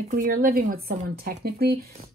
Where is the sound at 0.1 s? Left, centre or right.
Right.